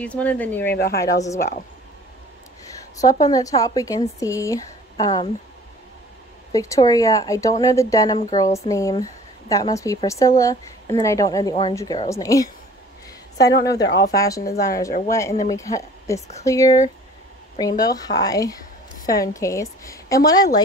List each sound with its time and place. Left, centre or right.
0.0 s speech: centre
0.7 s a woman's voice: left
1.0 s speech: centre
3.0 s speech: centre
6.5 s speech: centre
13.8 s speech: left
14.1 s a woman's voice: centre